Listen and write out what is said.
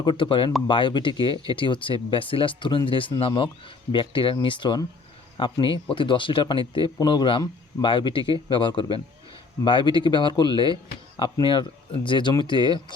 করতে পারেন বায়োবিটিকে। এটি হচ্ছে ব্যাসিলাস থুরিনজিয়েনসিস নামক ব্যাকটেরিয়ার মিশ্রণ। আপনি প্রতি 10 লিটার পানিতে 15 গ্রাম বায়োবিটিকে ব্যবহার করবেন। বায়োবিটিকে ব্যবহার করলে আপনার যে জমিতে।